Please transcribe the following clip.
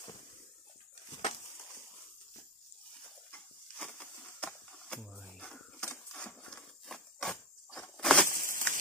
Wah.